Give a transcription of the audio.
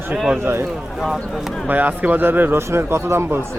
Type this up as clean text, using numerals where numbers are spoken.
পর্যায়ে। ভাই, আজকে বাজারে রসুনের কত দাম বলছে?